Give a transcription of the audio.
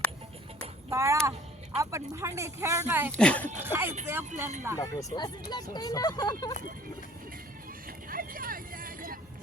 बाळा, आपण भांडे खेळणार, खायचंय आपल्याला. असंच लागतंय ना.